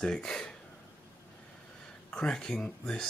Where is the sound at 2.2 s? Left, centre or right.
Centre.